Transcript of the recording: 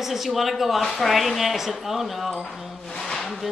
Says, you want to go out Friday night? I said, oh, no, no, no, I'm busy.